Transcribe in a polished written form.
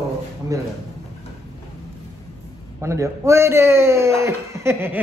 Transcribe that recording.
Ambil ya. Mana dia? Wede.